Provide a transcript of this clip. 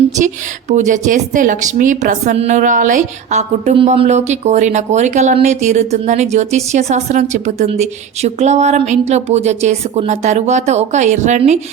పూజ చేస్తే లక్ష్మీ ప్రసన్నురాలై ఆ కుటుంబంలోకి కోరిన కోరికలన్నీ తీరుతుందని జ్యోతిష్య శాస్త్రం చెబుతుంది. శుక్రవారం ఇంట్లో పూజ చేసుకున్న తరువాత ఒక ఎర్రని